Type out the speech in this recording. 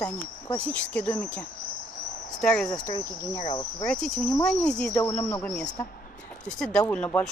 Они, классические домики старой застройки генералов. Обратите внимание, здесь довольно много места. То есть это довольно большой.